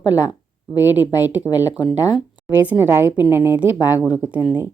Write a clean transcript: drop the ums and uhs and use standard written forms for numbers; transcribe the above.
లోపల వేడి బయటికి వెళ్లకుండా వేసిన రాగి పిండి అనేది బాగా ఉడుకుతుంది.